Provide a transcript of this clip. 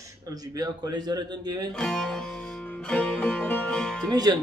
Ew jî bê akolê zere dengê wê. Timî.